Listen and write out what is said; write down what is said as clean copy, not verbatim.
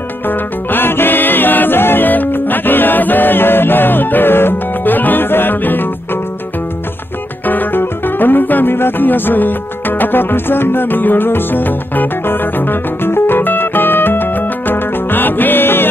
Akíyọ̀sóyè, Akíyọ̀sóyè lóńdó, Olúfẹ́mi. Olúfẹ́mi Akíyọ̀sóyè, ọkọ Kristiana mi yòrò ṣe.